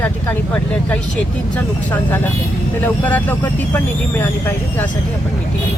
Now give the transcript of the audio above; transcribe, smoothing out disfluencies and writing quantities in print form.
त्या ठिकाणी पडले, काही शेतींचं नुकसान झालं, तर लवकरात लवकर ती पण निधी मिळाली पाहिजे, त्यासाठी आपण मिटिंग.